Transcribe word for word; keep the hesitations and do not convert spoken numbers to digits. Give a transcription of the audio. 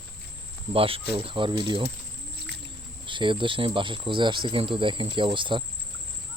বাঁশকল খাওয়ার ভিডিও। সেই উদ্দেশ্যে আমি বাঁশের খোঁজে আসছি, কিন্তু দেখেন কি অবস্থা।